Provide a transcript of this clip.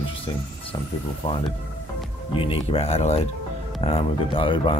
Interesting. Some people find it unique about Adelaide. We've got the O-Bahn.